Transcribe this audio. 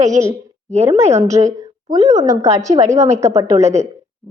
திரையில் எருமை ஒன்று புல் உண்ணும் காட்சி வடிவமைக்கப்பட்டுள்ளது.